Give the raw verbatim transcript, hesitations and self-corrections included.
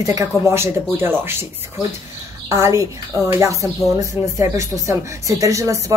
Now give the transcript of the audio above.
Kako može da bude loš ishod, ali uh, ja sam ponosna na sebe što sam se držala svoje.